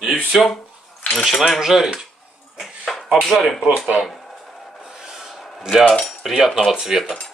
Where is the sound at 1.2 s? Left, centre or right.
Centre.